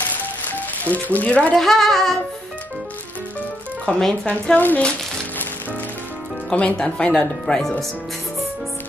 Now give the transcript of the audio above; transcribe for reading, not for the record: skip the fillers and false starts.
Which would you rather have? Comment and tell me. Comment and find out the price also.